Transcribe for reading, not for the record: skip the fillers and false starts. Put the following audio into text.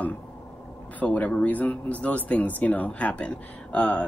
For whatever reason, those things, you know, happen.